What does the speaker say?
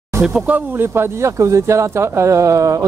Mais pourquoi vous voulez pas dire que vous étiez au